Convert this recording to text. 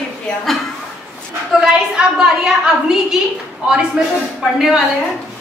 तो गाइस अब बारी है अवनी की, और इसमें तो पढ़ने वाले हैं।